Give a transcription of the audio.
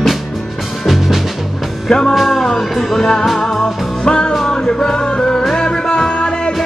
Come on, people now, smile on your brother, everybody.